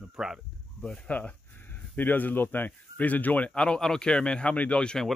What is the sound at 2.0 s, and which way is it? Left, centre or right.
Speech, left.